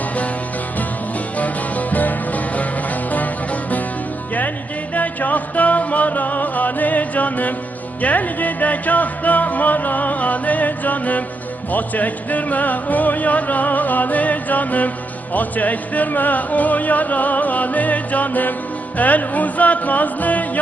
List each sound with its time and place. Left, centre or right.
1.4 s music: left
4.9 s music: left